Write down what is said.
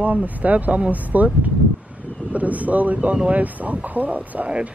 On the steps, almost slipped, but it's slowly going away. It's so cold outside.